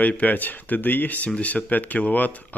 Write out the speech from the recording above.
2.5 TDI 75 кВт.